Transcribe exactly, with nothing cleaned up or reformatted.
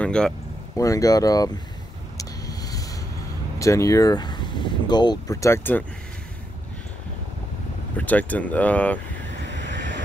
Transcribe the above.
And got went and got a um, ten year gold protectant protectant uh.